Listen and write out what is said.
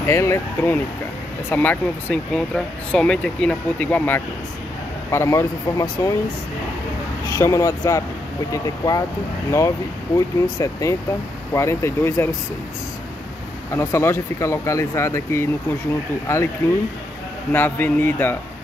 Eletrônica. Essa máquina você encontra somente aqui na Potiguar Máquinas. Para maiores informações, chama no WhatsApp 84 98170 4206. A nossa loja fica localizada aqui no conjunto Alecrim, na Avenida